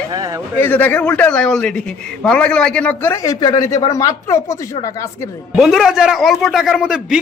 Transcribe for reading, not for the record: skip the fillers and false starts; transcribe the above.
এই যে দেখেন উল্টে যায় অলরেডি। ভালো লাগলে বাইকে নক করে এই পেয়ারটা নিতে পারেন মাত্র 2500 টাকা আজকের রেট। বন্ধুরা, যারা অল্প টাকার মধ্যে বিগ